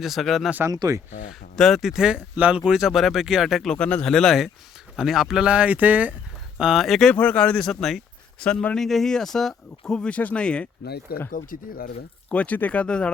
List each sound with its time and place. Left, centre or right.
0.0 s speech: centre
0.7 s speech: right
1.5 s speech: centre
1.9 s speech: centre
2.3 s speech: right
2.6 s speech: centre
3.7 s speech: left
4.0 s speech: centre
4.9 s speech: centre; by 6.1 s right
6.6 s speech: centre
6.8 s speech: centre
7.2 s speech: left
7.7 s speech: centre
12.3 s speech: left